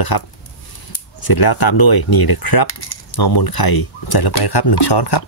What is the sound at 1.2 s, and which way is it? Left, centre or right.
Speech, left.